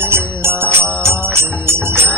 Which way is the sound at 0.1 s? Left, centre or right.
Right.